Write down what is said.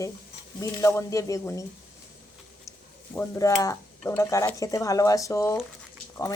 Bit লবণ দিয়ে বেগুনি। বন্ধুরা, তোমরা কারা খেতে ভালোবাসো?